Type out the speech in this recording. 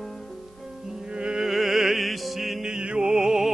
Miei signori.